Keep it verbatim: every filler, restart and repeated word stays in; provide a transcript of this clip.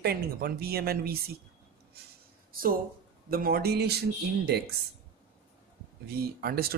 Depending upon V M and V C. So the modulation index, we understood.